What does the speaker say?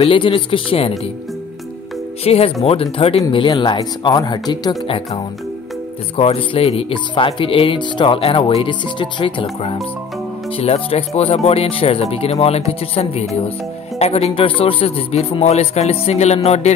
Religion is Christianity. She has more than 13 million likes on her TikTok account. This gorgeous lady is 5 feet 8 inches tall and her weight is 63 kilograms. She loves to expose her body and shares her bikini modeling pictures and videos. According to her sources, this beautiful model is currently single and not dating.